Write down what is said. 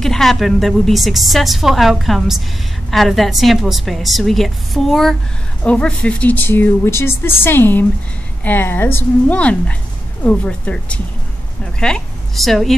Could happen that would be successful outcomes out of that sample space. So we get 4 over 52, which is the same as 1 over 13. Okay? So